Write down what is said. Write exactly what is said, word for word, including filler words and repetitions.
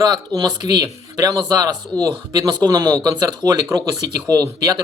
Теракт у Москві. Прямо зараз у підмосковному концерт-холі Крокус Сіті Холл. П'ятий.